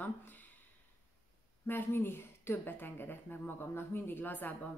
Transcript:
Mert mindig többet engedek meg magamnak, mindig lazábban.